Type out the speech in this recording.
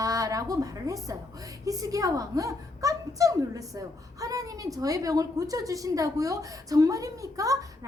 라고 말을 했어요. 히스기야 왕은 깜짝 놀랐어요. 하나님이 저의 병을 고쳐주신다고요? 정말입니까?